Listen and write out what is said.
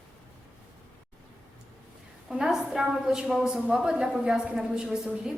У нас травма плечового суглоба. Для пов'язки на плечовий сугліб.